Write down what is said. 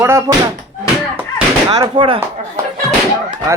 फोडा फोडा, अरे फोडा.